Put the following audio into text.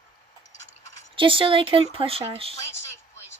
Just so they couldn't push us. Play it safe, boys.